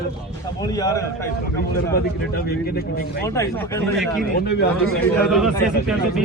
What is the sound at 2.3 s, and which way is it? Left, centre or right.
Speech, left.